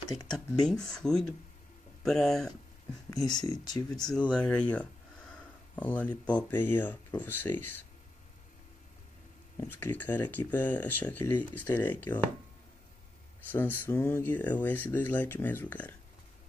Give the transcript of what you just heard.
Até que tá bem fluido pra esse tipo de celular aí, ó. Ó o Lollipop aí, ó, pra vocês. Vamos clicar aqui pra achar aquele easter egg, ó. Samsung é o S2 Lite mesmo, cara.